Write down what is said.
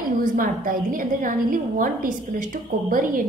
Use ಮಾಡ್ತಾ ಇದ್ದೀನಿ. ಅಂದರೆ ನಾನಿಲ್ಲಿ 1 ಟೀ ಸ್ಪೂನಷ್ಟು ಕೊಬ್ಬರಿ ಎಣ್ಣೆ.